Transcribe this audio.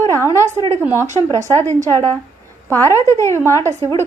రావణాసురుడికి మోక్షం ప్రసాదించాడా? పార్వతీదేవి మాట శివుడు